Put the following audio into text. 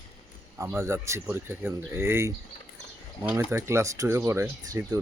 আমরা যাচ্ছি পরীক্ষা কেন্দ্রে। এই মমিতা ক্লাস 2-এ পড়ে, 3-তে।